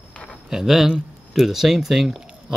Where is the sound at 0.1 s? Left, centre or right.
Left.